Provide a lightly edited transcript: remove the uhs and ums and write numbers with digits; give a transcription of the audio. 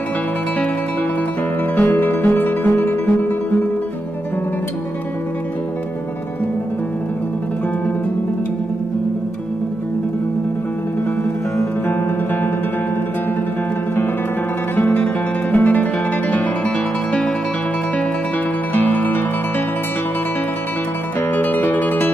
(no speech)